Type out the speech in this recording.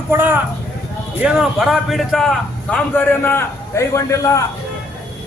ಕೂಡ ಏನು ಬರ ಪೀಡಿತ ಕಾಮಗಾರಿಯನ್ನ ಕೈಗೊಂಡಿಲ್ಲ.